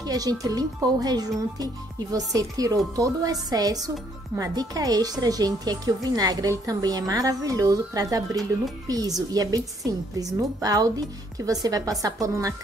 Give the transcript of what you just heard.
Que a gente limpou o rejunte e você tirou todo o excesso. Uma dica extra, gente, é que o vinagre ele também é maravilhoso para dar brilho no piso e é bem simples. No balde que você vai passar pano na